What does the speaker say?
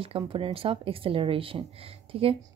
Components of acceleration, ठीक है।